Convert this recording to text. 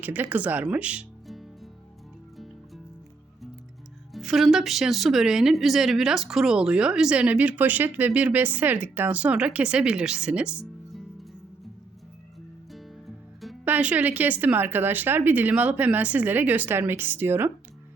Şekilde kızarmış. Fırında pişen su böreğinin üzeri biraz kuru oluyor. Üzerine bir poşet ve bir bez serdikten sonra kesebilirsiniz. Ben şöyle kestim arkadaşlar. Bir dilim alıp hemen sizlere göstermek istiyorum.